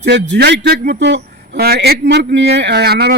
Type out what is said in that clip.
যে GI tag মতো এক মার্ক নিয়ে আনারস।